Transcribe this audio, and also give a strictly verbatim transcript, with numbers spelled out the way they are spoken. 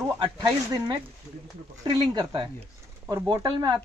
वो अट्ठाईस दिन में ट्रिलिंग करता है और बोतल में आता।